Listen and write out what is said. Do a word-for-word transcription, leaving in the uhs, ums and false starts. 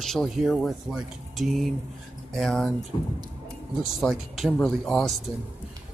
Here with like Dean and looks like Kimberly Austin.